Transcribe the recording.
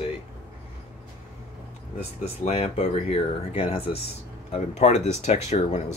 This lamp over here again has this. I've imparted this texture when it was